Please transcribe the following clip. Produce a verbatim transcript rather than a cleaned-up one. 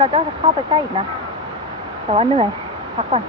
เราจะเข้าไปใกล้อีกนะ แต่ว่าเหนื่อย พักก่อน